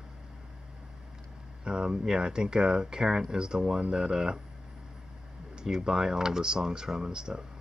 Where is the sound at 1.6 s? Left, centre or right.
Right.